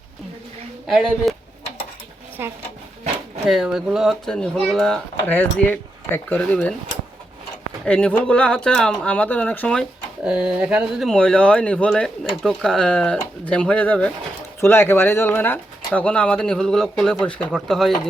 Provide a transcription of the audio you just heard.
এগুলো হচ্ছে নিফলগুলো রেস দিয়ে টাইট করে দিবেন। এই নিফলগুলো হচ্ছে আমাদের অনেক সময় এখানে যদি ময়লা হয় নিফলে একটু জ্যাম হয়ে যাবে, চুলা একেবারেই জ্বলবে না, তখন আমাদের নিফলগুলো খুলে পরিষ্কার করতে হয়।